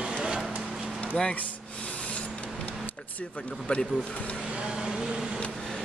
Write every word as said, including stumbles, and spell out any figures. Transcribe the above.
Thanks. Let's see if I can go for Betty Boop.